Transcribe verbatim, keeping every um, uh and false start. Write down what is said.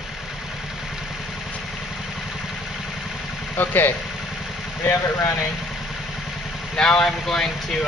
Okay, we have it running. Now I'm going to